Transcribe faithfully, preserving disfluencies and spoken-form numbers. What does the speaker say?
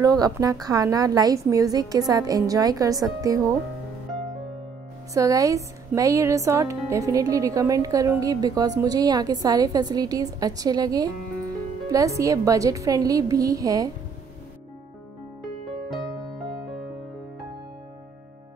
लोग अपना खाना लाइव म्यूज़िक के साथ एंजॉय कर सकते हो। सो गाइज़, मैं ये resort definitely recommend करूँगी because मुझे यहाँ के सारे फैसिलिटीज़ अच्छे लगे, प्लस ये बजट फ्रेंडली भी है।